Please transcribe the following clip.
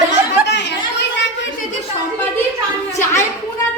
মাথাটা এতই হ্যাং হয়েছে যে সম্পাদি চায়।